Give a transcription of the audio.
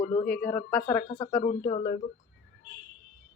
बोलू. हे घरात पसारा कसा करून ठेवलोय बघ.